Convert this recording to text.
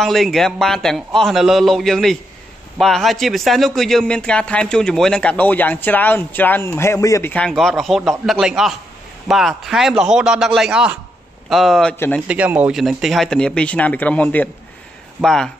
លេងហ្គេមបានទាំងអស់នៅលើលោកយើងនេះ។ បាទ ហើយជាពិសេសនោះគឺយើងមានការថែមជូនជាមួយនឹងកាដូយ៉ាងច្រើនច្រើនមហិមាពីខាង God រហូតដល់ដឹកលែងអស់។ បាទ ថែមរហូតដល់ដឹកលែងអស់ ចំណេញតិចមកចំណេញតិច ហើយធានា2ឆ្នាំពីក្រុមហ៊ុនទៀត។ បាទ។